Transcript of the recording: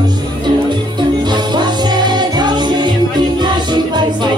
Wasze dożynki nasi państwo.